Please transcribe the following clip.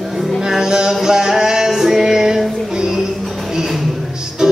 My love lies in the east.